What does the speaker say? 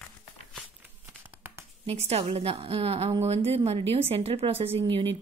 Next அவ்வளோதான். அவங்க வந்து மறுபடியும் central processing unit.